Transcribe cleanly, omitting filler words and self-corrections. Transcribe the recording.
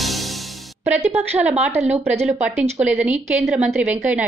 ప్రతిపక్షాల మాటలను ప్రజలు పట్టించుకోలేదని కేంద్ర మంత్రి వెంకయ్యనాయుడు.